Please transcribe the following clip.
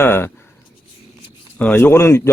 요거는.